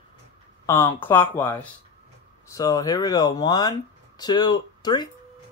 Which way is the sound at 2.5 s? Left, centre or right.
Centre.